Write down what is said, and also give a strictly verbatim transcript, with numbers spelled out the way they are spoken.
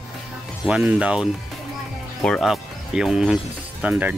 One down, four up yung standard.